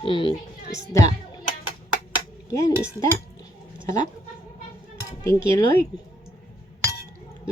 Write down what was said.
Isda. Yan, isda. Sarap. Thank you, Lord.